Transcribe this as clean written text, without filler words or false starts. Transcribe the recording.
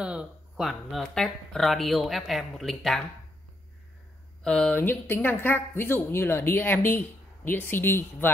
Khoản test radio FM 108. Những tính năng khác ví dụ như là đĩa MD, đĩa CD và.